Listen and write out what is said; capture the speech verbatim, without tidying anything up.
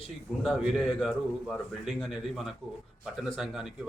గుండా వీరయ్య గారు వారి బిల్డింగ్ అనేది మనకు పట్టణ సంఘానికి.